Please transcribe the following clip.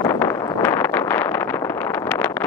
(no speech)